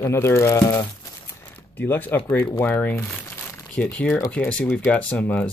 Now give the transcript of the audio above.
Another deluxe upgrade wiring kit here. Okay, I see we've got some